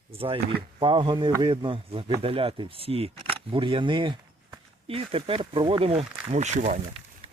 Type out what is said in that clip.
Зайві пагони видно, видаляти всі бур'яни. І тепер проводимо мульчування.